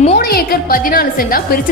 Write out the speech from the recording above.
3 acre 14 சென்டா பிரிச்சு.